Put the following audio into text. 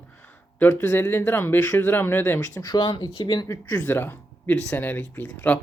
450 lira mı 500 lira mı ne ödemiştim. Şu an 2300 lira bir senelik pil.